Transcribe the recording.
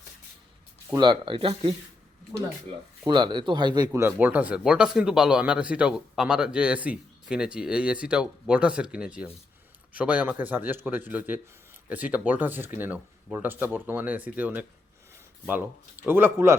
Cooler, এটা কি cooler? এ তো hi fi cooler, ভোল্টাসের। ভোল্টাস কিন্তু ভালো। আমার এসিটাও, আমার যে এসি কিনেছি, এই এসিটাও ভোল্টাসের কিনেছি আমি। সবাই আমাকে সাজেস্ট করেছিল যে এসিটা ভোল্টাসের কিনে নাও, ভোল্টাসটা বর্তমানে এসিতে অনেক ভালো। ওইগুলা কুলার।